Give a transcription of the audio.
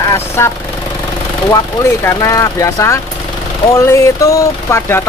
Asap uap oli, karena biasa oli itu pada.